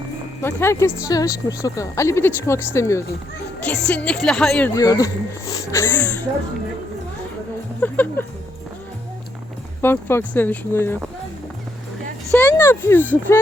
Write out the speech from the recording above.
Bak herkes dışarı çıkmış sokağa. Ali bir de çıkmak istemiyordun. Kesinlikle hayır diyordun. Bak bak sen şuna ya. Sen ne yapıyorsun?